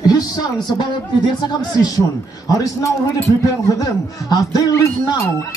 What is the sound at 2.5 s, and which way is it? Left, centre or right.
Speech, left.